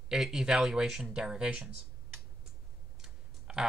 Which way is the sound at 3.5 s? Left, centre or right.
Centre.